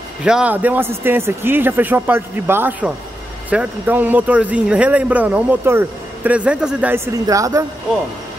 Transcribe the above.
Já deu uma assistência aqui, já fechou a parte de baixo, ó, certo? Então um motorzinho, relembrando, é um motor 310 cilindrada. Ó.